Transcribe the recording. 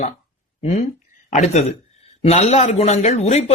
அடுத்தது நல்லார் குணங்கள் உரைப்ப.